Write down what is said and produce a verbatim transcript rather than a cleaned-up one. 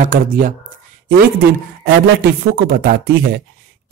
कर दिया। एक दिन एबला टिप्पो को बताती है।